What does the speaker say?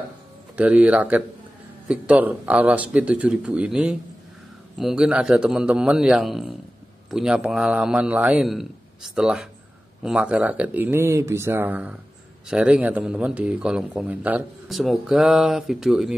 Dari raket Victor Auraspeed 7000 ini, mungkin ada teman-teman yang punya pengalaman lain setelah memakai raket ini, bisa sharing ya teman-teman di kolom komentar. Semoga video ini